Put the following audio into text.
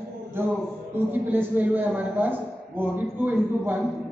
जो 2 की place value है हमारे पास वो होगी 2 इंटू 1।